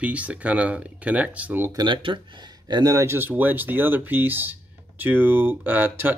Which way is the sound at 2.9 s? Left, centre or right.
Right.